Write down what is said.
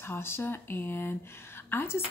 Tasha, and I just